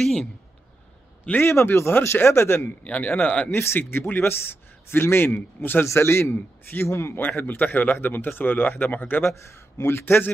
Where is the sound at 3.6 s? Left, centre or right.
Left.